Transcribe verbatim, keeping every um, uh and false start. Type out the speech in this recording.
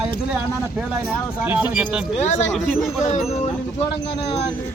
ఎద్దులు ఏమన్నా పేలైనా ఒకసారి ఆలోచించు. నిన్ను చూడంగానే.